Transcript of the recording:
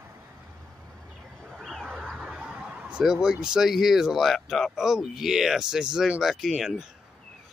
See if we can see his laptop. Oh, yes, let's zoom back in.